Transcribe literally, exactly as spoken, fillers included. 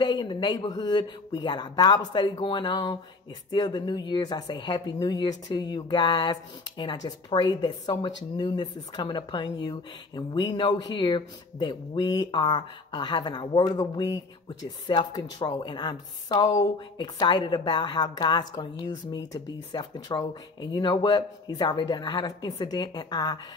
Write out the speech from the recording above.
In the neighborhood, we got our Bible study going on. It's still the New Year's. I say Happy New Year's to you guys. And I just pray that so much newness is coming upon you. And we know here that we are uh, having our word of the week, which is self-control. And I'm so excited about how God's gonna use me to be self-control. And you know what? He's already done. I had an incident and I